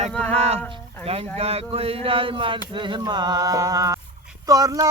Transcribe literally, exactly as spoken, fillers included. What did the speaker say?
মা কাঙ্কা কইরাই মারছে মা। তোর।